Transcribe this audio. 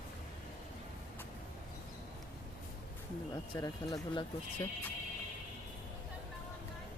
বাচ্চারা খেলাধুলা করছে।